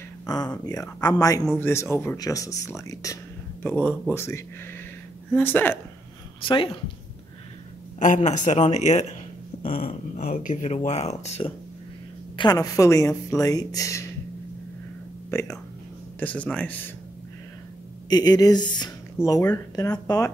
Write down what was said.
Yeah, I might move this over just a slight, but we'll see. And that's that. So yeah, I have not sat on it yet. I'll give it a while to kind of fully inflate. But yeah, this is nice. It is lower than I thought.